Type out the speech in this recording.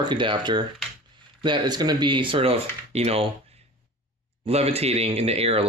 Arcadapter that it's going to be sort of, you know, levitating in the air a